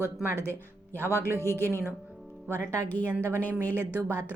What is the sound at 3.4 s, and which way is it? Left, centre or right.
Speech, left.